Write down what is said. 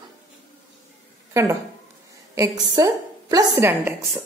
കണ്ടോ, X plus 2x.